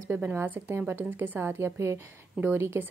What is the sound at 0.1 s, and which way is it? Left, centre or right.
A woman's voice, right.